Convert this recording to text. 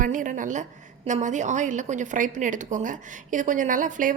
பன்னீரை நல்லா இந்த மாதிரி ஆயிலில் கொஞ்சம் ஃப்ரை பண்ணி எடுத்துக்கோங்க. இது கொஞ்சம் நல்லா ஃப்ளேவர்.